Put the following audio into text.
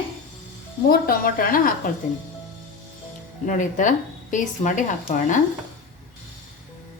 3 ಟೊಮೊಟೊನ ಹಾಕ್ಕೊಳ್ತೀನಿ. ನೋಡಿ, ಈ ಥರ ಪೀಸ್ ಮಾಡಿ ಹಾಕೋಣ.